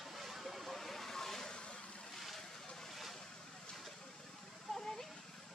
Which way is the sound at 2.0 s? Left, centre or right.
Centre.